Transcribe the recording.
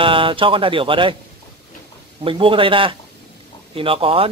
Cho con đà điểu vào đây, mình buông tay ra thì nó có.